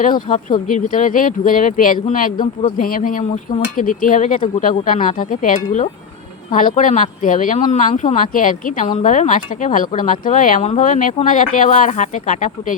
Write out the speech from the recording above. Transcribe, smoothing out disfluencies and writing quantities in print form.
সব সবজির ভিতরে দিয়ে ঢুকে যাবে। পেঁয়াজগুলো একদম পুরো ভেঙে ভেঙে মুচকে মুচকে দিতেই হবে, যাতে গোটা গোটা না থাকে। পেঁয়াজগুলো ভালো করে মাখতে হবে, যেমন মাংস মাখে আর কি, তেমনভাবে মাছটাকে ভালো করে মাখতে হবে। এমনভাবে মেখো না যাতে আবার হাতে কাটা ফুটে।